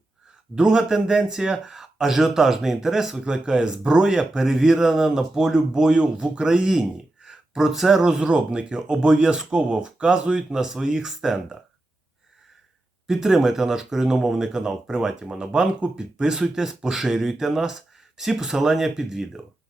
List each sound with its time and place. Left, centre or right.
0.5 s speech: centre
8.3 s speech: right; by 11.5 s centre
13.1 s speech: centre